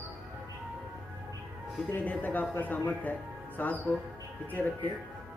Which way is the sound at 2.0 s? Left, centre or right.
Left.